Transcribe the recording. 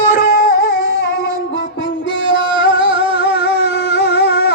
وانگو پنجیا۔